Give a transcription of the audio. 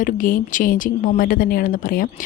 ഒരു game changing moment തന്നെയാണെന്ന് പറയാം.